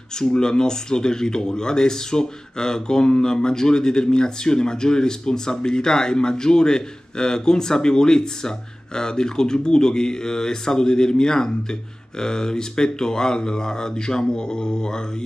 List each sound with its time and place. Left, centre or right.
0.2 s speech: centre